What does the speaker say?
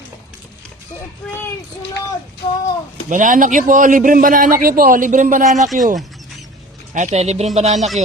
Si April, sunod ko. Banana Q po, libreng banana Q po, libreng banana Q. Ate, libreng banana Q.